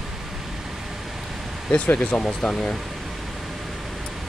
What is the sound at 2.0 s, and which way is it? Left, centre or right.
Speech, left.